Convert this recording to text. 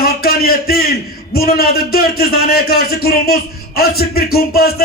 Hakkaniyet değil. Bunun adı 400 haneye karşı kurulmuş açık bir kumpastır.